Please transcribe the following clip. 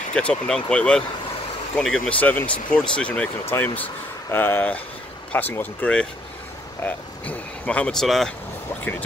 Gets up and down quite well. Going to give him a 7. Some poor decision making at times. Passing wasn't great. Mohamed Salah, what can you do?